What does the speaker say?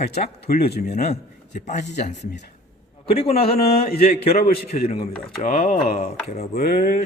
살짝 돌려주면은 이제 빠지지 않습니다. 그리고 나서는 이제 결합을 시켜주는 겁니다. 자, 결합을.